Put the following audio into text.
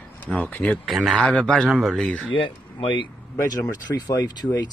No, can I have your badge number, please? Yeah, my reg number is 3528.